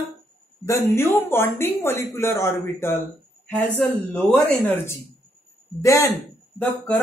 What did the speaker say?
The new bonding molecular orbital has a lower energy than the.